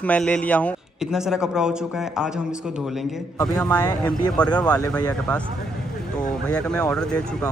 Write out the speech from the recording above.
मैं ले लिया हूँ। इतना सारा कपड़ा हो चुका है, आज हम इसको धो लेंगे। अभी हम आए MBA burger वाले भैया के पास, तो भैया का मैं ऑर्डर दे चुका।